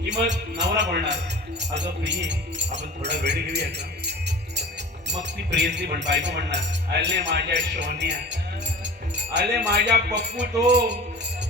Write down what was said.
की मग नवरा म्हणणार, अगं प्रिये, आपण थोडा वेळ घेऊया का? मग ती प्रेयसी बायको म्हणणार, अले माझ्या सोन्या, अले माझ्या पप्पू तो.